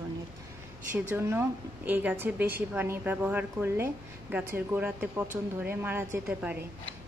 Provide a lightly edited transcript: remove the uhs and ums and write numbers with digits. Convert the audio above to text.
সেজন্য এই গাছে বেশি পানি ব্যবহার করলে গাছের গোড়াতে পচন ধরে মারা যেতে পারে।